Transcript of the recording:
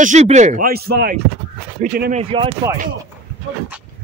Leži, bre! Eins, zwei. Bitte nehmen Sie eins, zwei.